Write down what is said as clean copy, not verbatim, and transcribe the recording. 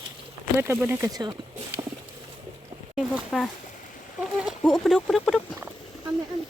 เบิดระเบิดในกระสอบ นี่บ่ปลา โอ้ปลาดุกปลาดุกปลาดุก เอาแม่เอา